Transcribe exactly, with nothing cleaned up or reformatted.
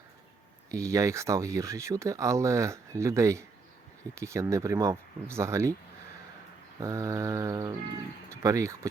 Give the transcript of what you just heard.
І я їх став гірше чути, але людей, яких я не приймав взагалі, е- тепер їх.